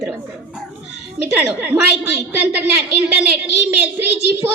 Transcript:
मित्रांनो, माहिती तंत्रज्ञान, internet, email, 3G, 4.